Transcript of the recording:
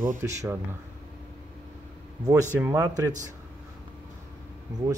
Вот еще одна. 8 матриц.